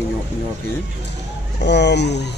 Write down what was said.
In your opinion?